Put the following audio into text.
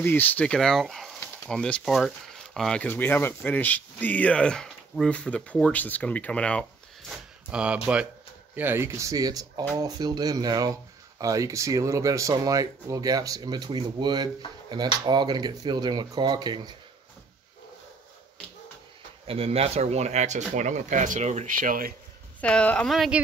These sticking out on this part because we haven't finished the roof for the porch that's going to be coming out. But yeah, you can see it's all filled in now. You can see a little bit of sunlight, little gaps in between the wood, and that's all going to get filled in with caulking. And then that's our one access point. I'm going to pass it over to Shelly. So I'm going to give